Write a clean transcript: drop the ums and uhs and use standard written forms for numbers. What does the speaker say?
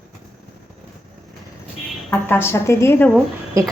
আর তার সাথে দিয়ে দেবো।